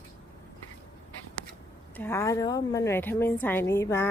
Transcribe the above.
ဒါကတော့မနွယ်ထမင်းဆိုင်လေးပါ။